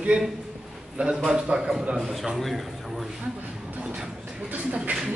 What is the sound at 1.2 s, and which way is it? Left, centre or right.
Speech, centre.